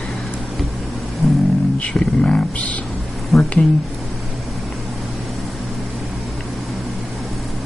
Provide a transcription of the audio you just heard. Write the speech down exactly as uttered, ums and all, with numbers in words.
And show you maps working.